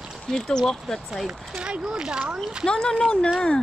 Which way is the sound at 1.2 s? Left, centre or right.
Right.